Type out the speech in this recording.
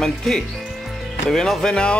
Mentir. Todavía no he cenado.